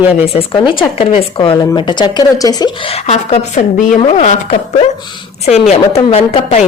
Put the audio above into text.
వేసేసుకొని చక్కెర వేసుకోవాలన్నమాట. చక్కెర వచ్చేసి హాఫ్ కప్ సగ్గుబియ్యము, హాఫ్ కప్ సేమియా, మొత్తం 1 కప్.